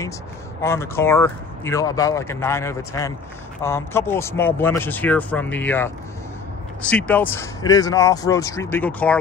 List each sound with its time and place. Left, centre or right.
0.6 s speech: centre